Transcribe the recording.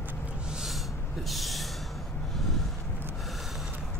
よし。